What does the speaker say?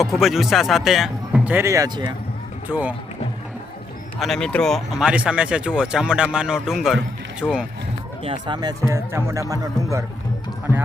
ખૂબ જ ઉત્સાહ સાથે જઈ રહ્યા છીએ, જુઓ. અને મિત્રો, મારી સામે છે, જુઓ, ચામુંડામાનો ડુંગર. જુઓ, ત્યાં સામે છે ચામુંડામાનો ડુંગર અને.